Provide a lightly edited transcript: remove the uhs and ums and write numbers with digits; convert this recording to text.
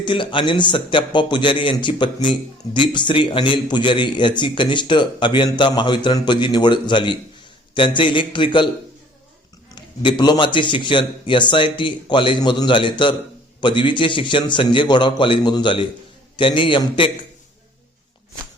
येथील अनिल सत्याप्पा पुजारी यांची पत्नी दीपश्री अनिल पुजारी याची कनिष्ठ अभियंता महावितरणपदी निवड झाली. त्यांचे इलेक्ट्रिकल डिप्लोमाचे शिक्षण SIT कॉलेजमधून झाले, तर पदवीचे शिक्षण संजय घोडावत कॉलेजमधून झाले. त्यांनी MTech.